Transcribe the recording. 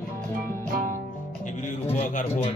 Jibrilu Bokar.